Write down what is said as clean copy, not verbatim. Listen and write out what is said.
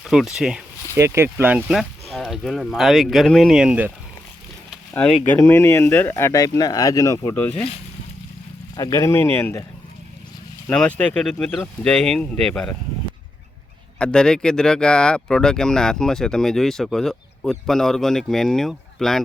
Fruit છે એક એક પ્લાન્ટના. આવી ગરમીની અંદર આ ટાઈપના આજનો ફોટો છે આ ગરમીની અંદર. નમસ્તે ખેડૂત મિત્રો, જય હિન્દ, જય ભારત. આ દરેકે દરેક આ પ્રોડક્ટ એમના હાથમાં છે, તમે જોઈ શકો છો. ઉત્પન્ન organic menu plant.